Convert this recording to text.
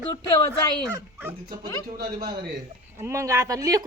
दूध ठेवत जाईन. पण ती चपाती ठेवून आली माघारी. मग आता लेक.